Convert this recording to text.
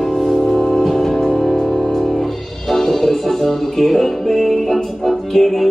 Tô precisando querer bem, querer.